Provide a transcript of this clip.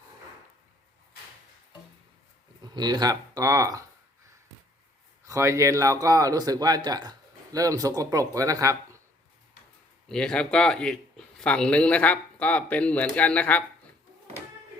นี่ครับก็ คอยเย็นเราก็รู้สึกว่าจะเริ่มสกปรกแล้วนะครับ นี่ครับก็อีกฝั่งหนึ่งนะครับ ก็เป็นเหมือนกันนะครับ